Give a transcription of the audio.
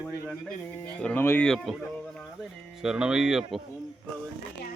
ശരണമയ്യപ്പ, ശരണമയ്യപ്പ.